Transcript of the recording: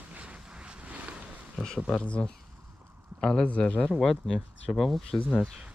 Proszę bardzo. Ale zeżarł ładnie, trzeba mu przyznać.